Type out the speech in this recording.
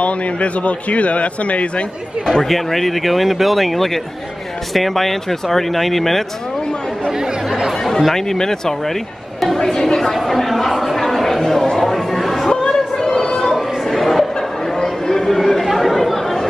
On the invisible queue though, that's amazing. We're getting ready to go in the building. Look at standby entrance already 90 minutes. Oh my goodness. 90 minutes already.